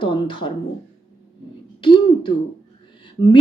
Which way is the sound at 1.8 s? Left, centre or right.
Left.